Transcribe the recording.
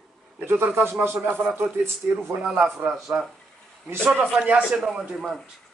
Ny antontan-taratasy maro samihafa natao tetsy sy teroa vao nahalavorary izany. Misaotra fa niasa Ianao Andriamanitra.